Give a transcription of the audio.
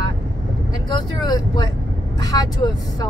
And go through what had to have felt.